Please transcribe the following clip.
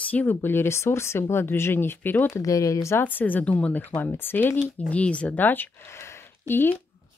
Силы, были ресурсы, было движение вперед для реализации задуманных вами целей, идей, задач. И